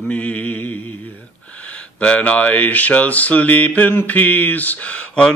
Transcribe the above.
Me. Then I shall sleep in peace.